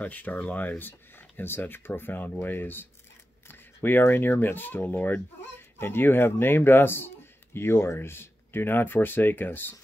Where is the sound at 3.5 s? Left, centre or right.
Left.